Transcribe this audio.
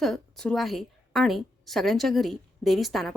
सुरू आहे आणि सगळ्यांच्या घरी देवी.